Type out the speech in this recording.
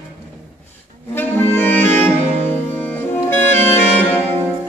(no speech)